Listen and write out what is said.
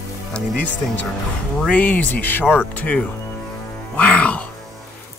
I mean, these things are crazy sharp too. Wow.